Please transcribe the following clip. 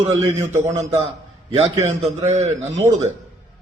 ನೀವು ತಗೊಂಡಂತ ಯಾಕೆ ಅಂತಂದ್ರೆ ನಾನು ನೋಡಿದೆ.